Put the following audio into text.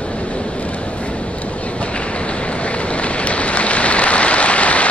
(no speech)